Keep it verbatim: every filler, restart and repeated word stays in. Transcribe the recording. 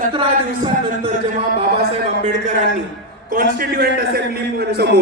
सतरा दिवसांनंतर जेव्हा बाबासाहेब आंबेडकरांनी कॉन्स्टिट्युएंट असेंब्ली समोर.